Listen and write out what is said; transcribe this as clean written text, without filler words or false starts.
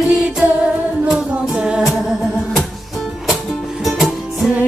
De nos grandeurs.